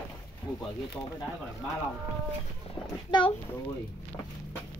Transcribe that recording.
Ui, quả kia to với đáy còn là ba lòng. Đâu? Rồi.